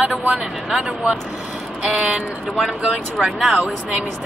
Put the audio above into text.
Another one and another one. And the one I'm going to right now, his name is